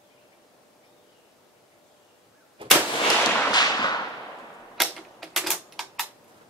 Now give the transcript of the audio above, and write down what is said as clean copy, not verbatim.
(no speech)